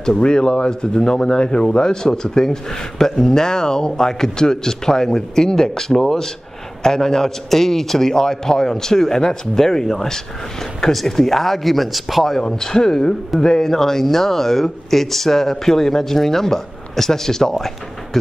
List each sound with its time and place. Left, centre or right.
0.2 s speech: left; by 12.4 s centre
12.4 s speech: left